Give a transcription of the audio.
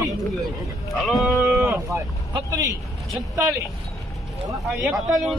Hello. 36, 46, 41.